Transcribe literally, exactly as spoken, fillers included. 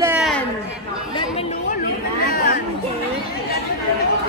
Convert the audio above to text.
Lên. Lên mới lúa, lúa mới lên.